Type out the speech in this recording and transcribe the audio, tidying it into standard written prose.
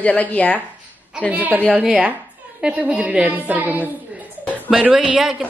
Belajar lagi ya. Dan tutorialnya ya. Itu mau jadi dancer gemes. By the way, iya kita.